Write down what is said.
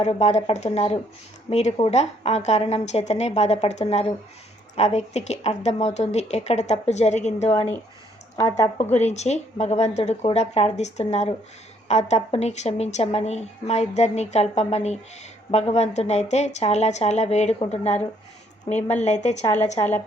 వారు బాధపడుతున్నారు. మీరు కూడా ఆ కారణం చేతనే బాధపడుతున్నారు. ఆ వ్యక్తికి అర్థమవుతుంది ఎక్కడ తప్పు జరిగిందో అని. ఆ తప్పు గురించి భగవంతుడు కూడా ప్రార్థిస్తున్నారు. ఆ తప్పుని క్షమించమని, మా ఇద్దరిని కలపమని భగవంతునైతే చాలా చాలా వేడుకుంటున్నారు. మిమ్మల్ని అయితే చాలా చాలా.